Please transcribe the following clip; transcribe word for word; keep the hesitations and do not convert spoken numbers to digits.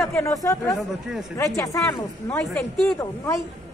Que nosotros rechazamos, no hay sentido, no hay.